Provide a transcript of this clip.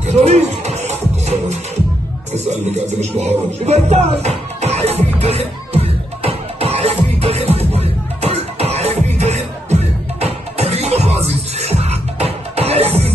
جوليز. اسأل بجد مش بهرج. ובינתיים.